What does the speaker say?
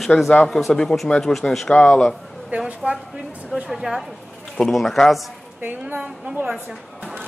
Fiscalizar, quero saber quantos médicos tem na escala. Tem uns 4 clínicos e 2 pediatras. Todo mundo na casa? Tem um na ambulância.